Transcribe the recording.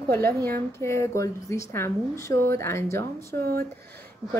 کلاهی هم که گلدوزیش تموم شد، انجام شد.